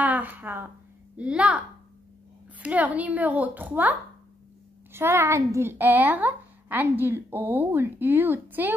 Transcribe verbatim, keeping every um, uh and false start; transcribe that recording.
La fleur numéro trois، شرا عندي ال R، عندي ال O وال U وال T.